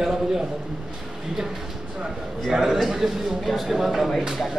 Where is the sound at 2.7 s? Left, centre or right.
Centre.